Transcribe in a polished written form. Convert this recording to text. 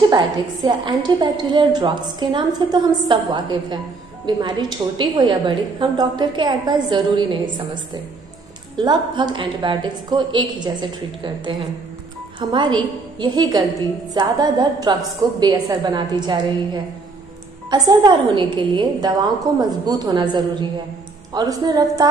Antibiotics या antibacterial drugs के नाम से तो हम सब वाकिफ हैं। बीमारी छोटी हो या बड़ी, हम डॉक्टर के एडवाइस जरूरी नहीं समझते। लगभग एंटीबायोटिक्स को एक ही जैसे ट्रीट करते हैं। हमारी यही गलती ज्यादातर ड्रग्स को बेअसर बनाती जा रही है। असरदार होने के लिए दवाओं को मजबूत होना जरूरी है और उसमें रफ्तार।